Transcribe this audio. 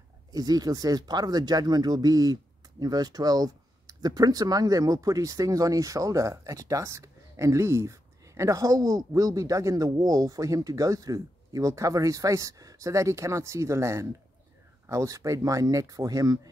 Ezekiel says part of the judgment will be, in verse 12, the prince among them will put his things on his shoulder at dusk and leave, and a hole will be dug in the wall for him to go through. He will cover his face so that he cannot see the land. I will spread my net for him.